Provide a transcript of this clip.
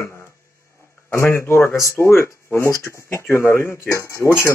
Она недорого стоит, вы можете купить ее на рынке и очень